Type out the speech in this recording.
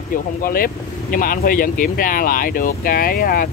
Dù không có clip nhưng mà anh Phi vẫn kiểm tra lại được cái.